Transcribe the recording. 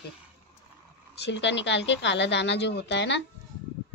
छिलका निकाल के काला दाना जो होता है ना।